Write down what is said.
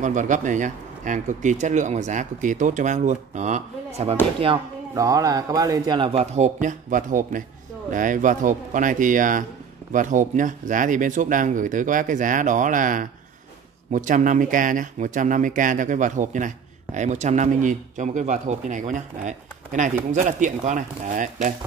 Con vợt gấp này nhá, hàng cực kỳ chất lượng và giá cực kỳ tốt cho bác luôn. Đó, sản phẩm tiếp theo đó là các bác lên cho là vợt hộp nhá, vợt hộp này. Đấy, vợt hộp, con này thì vợt hộp nhá, giá thì bên shop đang gửi tới các bác cái giá đó là 150k nhá, 150k cho cái vợt hộp như này. Đấy, 150.000 cho một cái vợt hộp như này các bác nhá. Đấy, cái này thì cũng rất là tiện các bác này. Đấy, đây.